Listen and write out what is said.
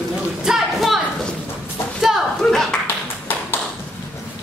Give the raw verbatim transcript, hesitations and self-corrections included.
Taekwondo.